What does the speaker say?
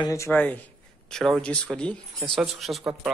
A gente vai tirar o disco ali, que é só desconchar os quatro.